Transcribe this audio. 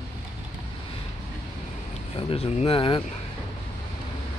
Other than that,